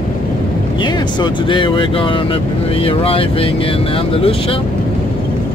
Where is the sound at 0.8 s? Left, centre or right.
Centre.